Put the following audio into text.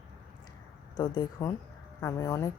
তো দেখুন, আমি অনেক।